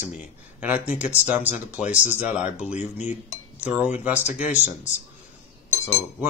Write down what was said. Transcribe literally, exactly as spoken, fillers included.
To me. And I think it stems into places that I believe need thorough investigations. So what.